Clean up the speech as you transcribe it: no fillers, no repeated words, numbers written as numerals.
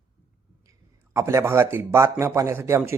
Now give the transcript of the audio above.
आपल्या भागातील बातम्या पाहण्यासाठी आमचे.